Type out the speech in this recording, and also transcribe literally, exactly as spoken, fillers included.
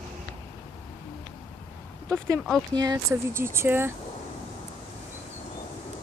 To w tym oknie, co widzicie.